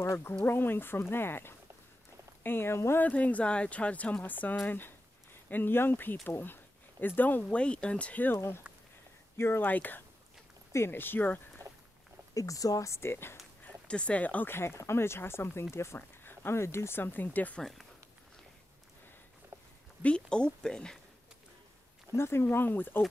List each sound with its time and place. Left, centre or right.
0.0 s speech: left
0.5 s speech: left
3.0 s speech: centre
12.4 s speech: left
13.8 s speech: centre
17.6 s speech: centre
19.5 s a sound: right
20.0 s speech: centre
22.1 s speech: left